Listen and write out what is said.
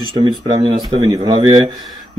to mít správně nastavený v hlavě.